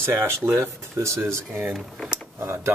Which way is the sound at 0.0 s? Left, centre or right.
Right.